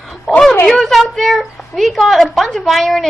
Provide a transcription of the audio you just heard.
All the viewers out there, we got a bunch of iron.